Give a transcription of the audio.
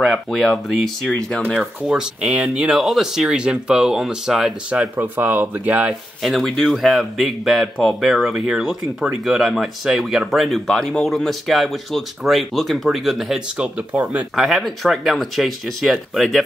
Crap. We have the series down there, of course, and, you know, all the series info on the side profile of the guy, and then we do have Big Bad Paul Bearer over here, looking pretty good, I might say. We got a brand new body mold on this guy, which looks great, looking pretty good in the head sculpt department. I haven't tracked down the chase just yet, but I definitely